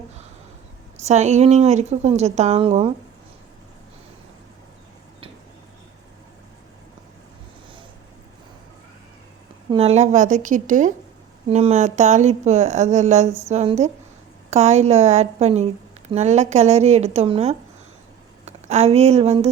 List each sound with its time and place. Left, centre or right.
1.0 s a woman's voice: right
9.6 s a woman's voice: right